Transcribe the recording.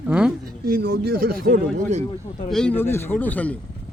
এই নদী হচ্ছে ছোট, বুঝলেন? এই নদী ছোট ছেলে।